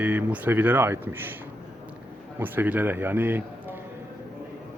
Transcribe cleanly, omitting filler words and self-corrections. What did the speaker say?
Musevilere aitmiş. Musevilere yani.